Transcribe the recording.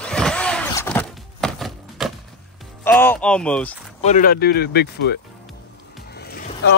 Oh, almost. What did I do to Bigfoot?